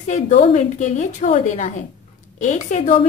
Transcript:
से 2 मिनट के लिए छोड़ देना है। 1 से 2 मिनट।